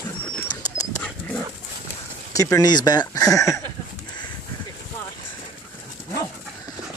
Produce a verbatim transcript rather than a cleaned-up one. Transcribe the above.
Keep your knees bent.